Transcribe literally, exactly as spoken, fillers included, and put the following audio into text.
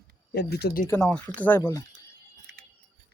এর ভিতর দিয়ে কেউ নামাজ পড়তে যায় বলেন?